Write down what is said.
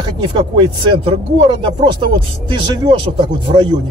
Ни в какой центр города, просто вот ты живешь вот так вот в районе.